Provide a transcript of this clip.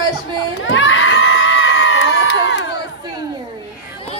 Freshmen. The last coaches are seniors.